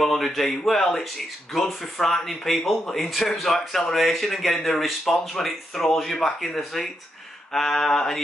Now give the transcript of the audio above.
100D, well, it's good for frightening people in terms of acceleration and getting the response when it throws you back in the seat. And you